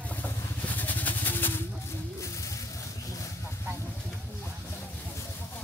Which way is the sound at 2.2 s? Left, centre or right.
Left.